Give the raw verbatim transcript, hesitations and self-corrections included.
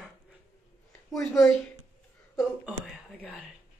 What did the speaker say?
Where's my... Oh, oh yeah, I got it.